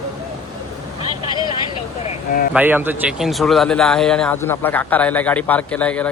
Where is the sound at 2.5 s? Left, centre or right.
Centre.